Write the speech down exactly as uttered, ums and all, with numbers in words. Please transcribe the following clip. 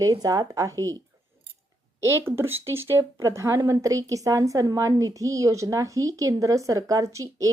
जात आहे. एक दृष्टीने प्रधानमंत्री किसान सन्मान निधी योजना ही केंद्र सरकारची एक.